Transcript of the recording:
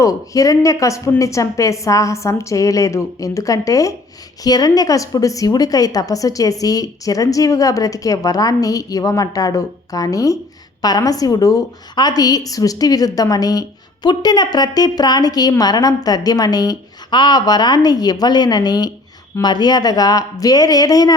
హిరణ్యకశిపుణ్ణి చంపే సాహసం చేయలేదు. ఎందుకంటే హిరణ్యకశిపుడు శివుడికై తపస్సు చేసి చిరంజీవిగా బ్రతికే వరాన్ని ఇవ్వమంటాడు. కానీ పరమశివుడు అది సృష్టి విరుద్ధమని, పుట్టిన ప్రతి ప్రాణికి మరణం తథ్యమని, ఆ వరాన్ని ఇవ్వలేనని, మర్యాదగా వేరేదైనా